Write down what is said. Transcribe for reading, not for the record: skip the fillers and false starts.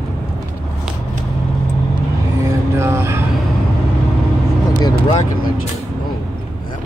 And I'm gonna get a rock in my teeth. Oh, that